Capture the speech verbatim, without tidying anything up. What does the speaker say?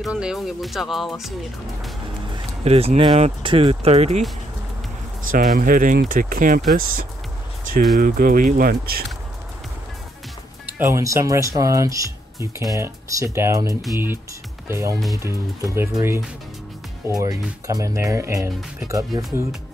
이런 내용의 문자가 왔습니다. It is now two thirty, so I'm heading to campus to go eat lunch. Oh, in some restaurants you can't sit down and eat. They only do delivery, or you come in there and pick up your food.